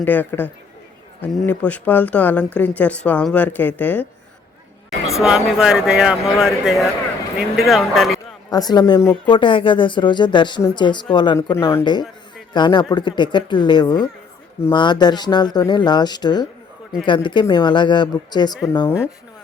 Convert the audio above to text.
అక్కడ అన్ని పుష్పాలతో అలంకరించారు స్వామివారికి అయితే. స్వామివారి దయ, అమ్మవారి దయ నిండుగా ఉండాలి. అసలు మేము ముక్కోటి ఏకాదశి రోజే దర్శనం చేసుకోవాలనుకున్నామండి, కానీ అప్పటికి టికెట్లు లేవు. మా దర్శనాలతోనే లాస్ట్, ఇంకందుకే మేము అలాగా బుక్ చేసుకున్నాము.